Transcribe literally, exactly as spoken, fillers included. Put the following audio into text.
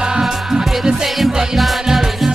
I feel the same run Ghana.